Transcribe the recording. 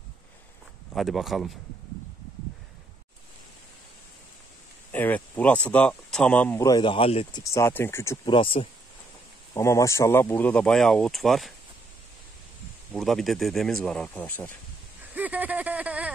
Hadi bakalım. Evet, burası da tamam. Burayı da hallettik. Zaten küçük burası. Ama maşallah burada da bayağı ot var. Burada bir de dedemiz var arkadaşlar.